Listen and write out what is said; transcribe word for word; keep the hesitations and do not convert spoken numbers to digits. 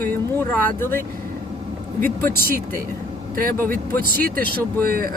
Йому радили відпочити. Треба відпочити, щоб.